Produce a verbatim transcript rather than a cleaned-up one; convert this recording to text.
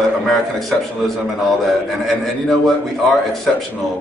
American exceptionalism and all that. And, and, and you know what? We are exceptional.